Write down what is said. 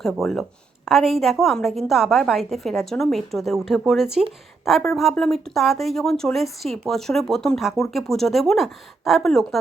পড়লো। আর এই দেখো আমরা কিন্তু আবার বাড়িতে ফেরার জন্য মেট্রোতে উঠে পড়েছি। তারপর ভাবলাম একটু তাড়াতাড়ি যখন চলে এসেছি, বছরে প্রথম ঠাকুরকে পুজো দেবো না, তারপর লোকনাথ।